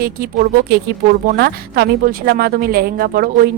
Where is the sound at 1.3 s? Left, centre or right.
Right.